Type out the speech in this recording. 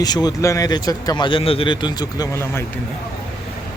मी शोधलं नाही त्याच्यात का माझ्या नजरेतून चुकलं मला माहिती नाही.